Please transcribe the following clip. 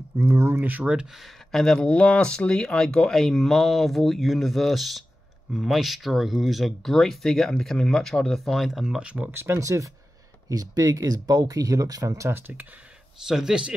Maroonish red. And then lastly, I got a Marvel Universe Maestro, who's a great figure and becoming much harder to find and much more expensive. He's big, he's bulky, he looks fantastic. So this